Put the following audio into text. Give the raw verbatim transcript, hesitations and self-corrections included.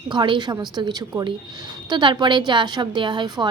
ঘরেই সমস্ত কিছু করি। তো তারপরে যা সব দেওয়া হয় ফল।